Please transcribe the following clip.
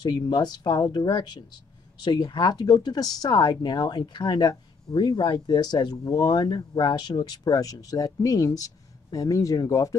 So you must follow directions. So you have to go to the side now and kind of rewrite this as one rational expression. So that means you're going to go off to